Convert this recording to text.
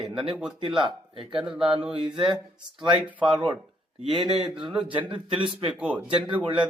ನನಗೆ ಗೊತ್ತಿಲ್ಲ. ಯಾಕಂದ್ರೆ ನಾನು is A straight forward. ಏನೇ ಇದ್ರು ಜನರಿಗೆ ತಿಳಿಸ್ಬೇಕು, ಜನರಿಗೆ ಒಳ್ಳೇದು.